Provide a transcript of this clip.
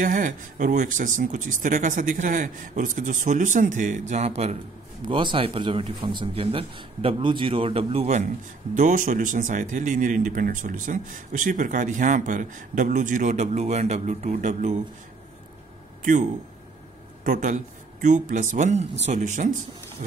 है और वो एक्सटेंशन कुछ इस तरह का सा दिख रहा है। और उसके जो सॉल्यूशन थे जहां पर Gauss hypergeometric function के अंदर W0 और W1 दो सॉल्यूशंस आए थे, linear independent solution. उसी प्रकार यहाँ पर W0, W1, W2, W Q total Q plus 1 solutions।